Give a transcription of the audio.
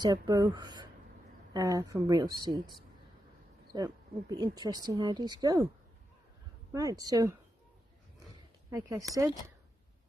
They're both from real seeds. So it will be interesting how these go. Right, so like I said,